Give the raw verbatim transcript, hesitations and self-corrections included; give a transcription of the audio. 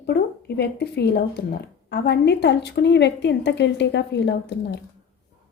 ఇప్పుడు ఈ వ్యక్తి ఫీల్ అవుతున్నారు. అవన్నీ తలుచుకుని ఈ వ్యక్తి ఇంత గిల్టీగా ఫీల్ అవుతున్నారు.